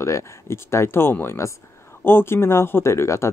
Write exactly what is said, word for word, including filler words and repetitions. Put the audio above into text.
で行きたいと思います。大きめなホテルが建